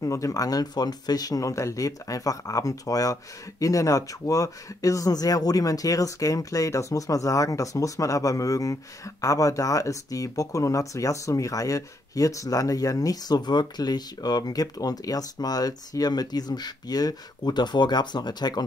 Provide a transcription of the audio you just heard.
Und dem Angeln von Fischen und erlebt einfach Abenteuer in der Natur. Ist es ein sehr rudimentäres Gameplay, das muss man sagen, das muss man aber mögen. Aber da es die Boku no Natsuyasumi-Reihe hierzulande ja nicht so wirklich gibt und erstmals hier mit diesem Spiel, gut, davor gab es noch Attack on